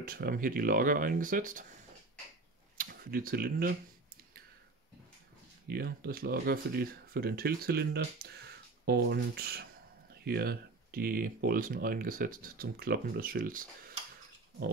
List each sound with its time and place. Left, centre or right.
0.0 s speech: right
2.8 s speech: right
5.7 s speech: right